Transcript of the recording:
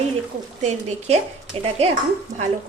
করতে রেখে এটাকে এখন ভালো।